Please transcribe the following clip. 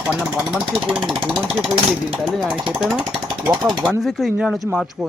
1 మంత్కి పోయింది, 2 మంత్స్కి పోయింది. దీని తల్లి నేను చెప్పాను, ఒక 1 వీక్ ఇంజిన్ వచ్చి మార్చుకో.